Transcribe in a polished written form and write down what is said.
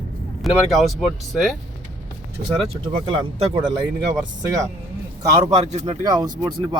మనకి house boats చూసారా, చుట్టుపక్కల అంతా కూడా లైన్గా వరుసగా కారు పార్క్ చేసినట్టుగా హౌస్ బోట్స్ని.